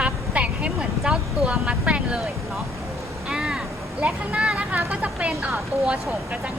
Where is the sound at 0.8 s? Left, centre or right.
Centre.